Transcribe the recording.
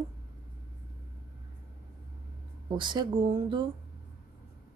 O segundo.